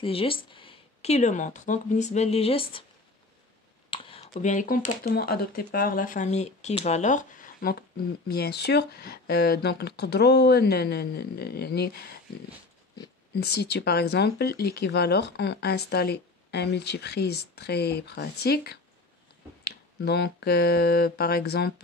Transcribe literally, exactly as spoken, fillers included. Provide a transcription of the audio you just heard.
Les gestes qui le montrent. Donc بالنسبة les gestes ou bien les comportements adoptés par la famille qui valore, donc bien sûr, euh, donc نقدروا يعني نسيتو par exemple les qui valore ont installé un multiprise très pratique. Donc euh, par exemple.